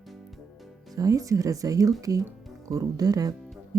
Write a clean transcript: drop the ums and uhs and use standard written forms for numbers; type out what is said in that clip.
Заєць гризе гілки, кору дерев.